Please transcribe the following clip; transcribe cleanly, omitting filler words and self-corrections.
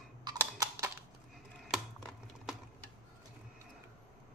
(no speech)